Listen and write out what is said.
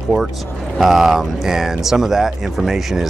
Reports, and some of that information is